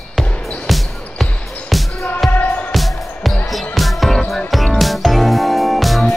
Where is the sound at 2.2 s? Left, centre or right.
Left.